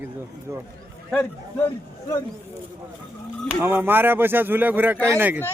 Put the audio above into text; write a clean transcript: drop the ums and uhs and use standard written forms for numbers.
जो माऱ्या बशा झुल्या घुऱ्या काही नाही की?